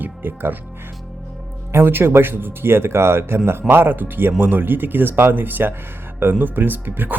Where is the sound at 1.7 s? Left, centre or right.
Right.